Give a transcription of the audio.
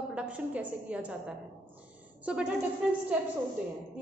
Production कैसे किया जाता है। सो बेटा डिफरेंट स्टेप्स होते हैं।